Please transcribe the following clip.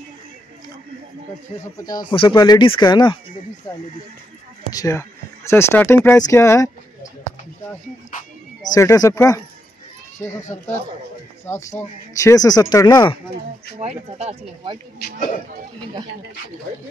650। वो सबका लेडीज़ का है ना? लेडीज़ का। अच्छा अच्छा, स्टार्टिंग प्राइस क्या है स्वेटर सबका? 670, 700। 670 ना?